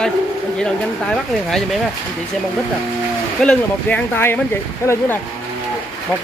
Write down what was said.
Anh chị nào nhanh tay bắt liên hệ giùm em ha. Anh chị xem bông đít nè. Cái lưng là một gang tay em anh chị, cái lưng nữa nè. Một.